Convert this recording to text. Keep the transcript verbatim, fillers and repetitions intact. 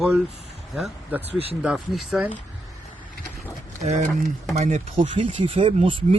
Holz, ja, dazwischen darf nicht sein. Ähm, meine Profiltiefe muss